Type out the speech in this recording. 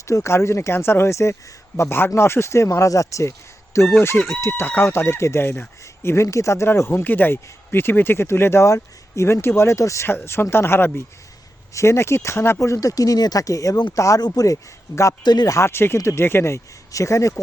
কারোর জন্য ক্যান্সার হয়েছে বা ভাগনা অসুস্থ হয়ে মারা যাচ্ছে, তবুও সে একটি টাকাও তাদেরকে দেয় না। ইভেন কি তাদের আর হুমকি দেয় পৃথিবী থেকে তুলে দেওয়ার, ইভেন কি বলে তোর সন্তান হারাবি। সে নাকি থানা পর্যন্ত কিনে নিয়ে থাকে এবং তার উপরে গাবতলীর হাট সে কিন্তু ডেকে নেয়। সেখানে।